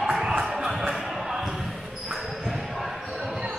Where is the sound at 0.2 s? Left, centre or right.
Centre.